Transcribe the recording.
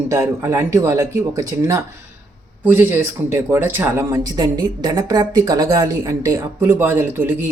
ఉంటారు. అలాంటి వాళ్ళకి ఒక చిన్న పూజ చేసుకుంటే కూడా చాలా మంచిదండి. ధనప్రాప్తి కలగాలి అంటే అప్పుల బాధలు తొలగి.